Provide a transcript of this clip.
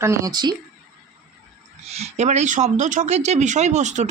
নিয়েছি। এবার এই শব্দছকের যে বিষয়বস্তুটা।